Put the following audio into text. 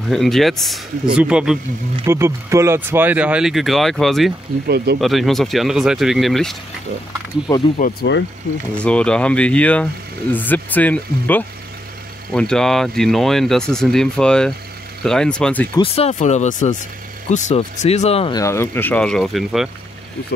Und jetzt Super Böller 2, der heilige Gral quasi. Super duper. Warte, ich muss auf die andere Seite wegen dem Licht. Ja. Super Duper 2. So, da haben wir hier 17 B. Und da die 9, das ist in dem Fall 23 Gustav oder was ist das? Gustav Cäsar? Ja, irgendeine Charge auf jeden Fall.